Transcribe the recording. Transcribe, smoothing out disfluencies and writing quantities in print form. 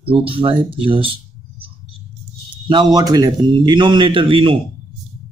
Root 5 plus. Now what will happen? Denominator we know.